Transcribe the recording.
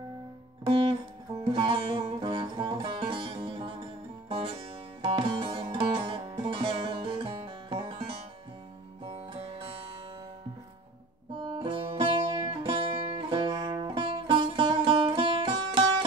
(no speech)